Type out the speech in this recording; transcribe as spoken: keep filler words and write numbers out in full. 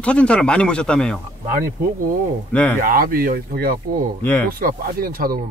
터진 차를 많이 보셨다며요? 많이 보고 네. 이 압이 여기 갖고 예. 호스가 빠지는 차도.